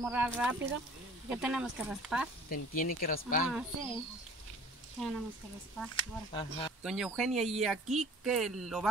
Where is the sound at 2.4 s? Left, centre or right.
Left.